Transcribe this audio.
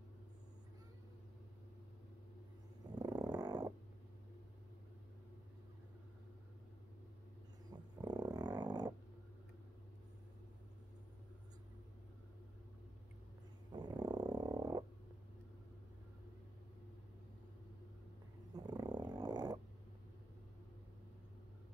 (no speech)